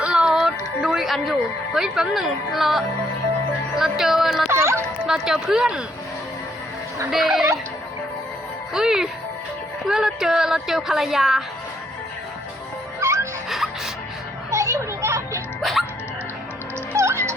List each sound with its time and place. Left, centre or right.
0.0 s music: centre
0.3 s speech: centre
3.8 s music: centre
4.5 s speech: right
5.0 s a woman's voice: centre
7.1 s music: centre
8.7 s a woman's voice: centre
13.5 s music: centre
14.5 s a sound: right
16.9 s a sound: right